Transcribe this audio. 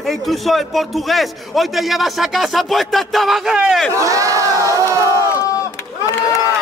E incluso el portugués. Hoy te llevas a casa puesta esta baguette.